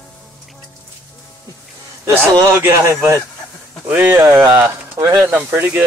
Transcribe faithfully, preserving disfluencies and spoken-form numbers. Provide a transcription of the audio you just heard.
Just a little guy, but we are uh, we're hitting them pretty good.